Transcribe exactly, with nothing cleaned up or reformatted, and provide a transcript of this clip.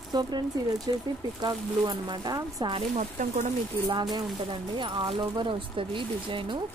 So friends, ఇది వచ్చేసి peacock blue అనమాట. శారీ మొత్తం కూడా మీకు ఇలాగే ఉంటుందండి, ఆల్ ఓవర్ వస్తుంది డిజైను.